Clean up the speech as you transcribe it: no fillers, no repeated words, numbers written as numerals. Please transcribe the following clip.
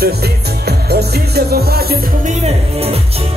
O știți? O știți și o să o faceți cu mine?